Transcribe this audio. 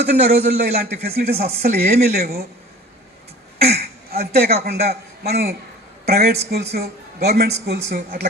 చదువుతున్న రోజుల్లో ఇలాంటి ఫెసిలిటీస్ అస్సలు ఏమీ లేవు. అంతేకాకుండా మనం private schools, government schools అట్లా.